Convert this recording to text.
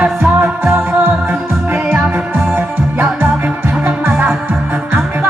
성경은 이게야. 여러분 가정마다.